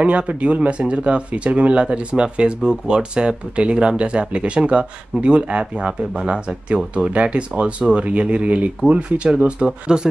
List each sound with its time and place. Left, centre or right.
0.0 s speech: right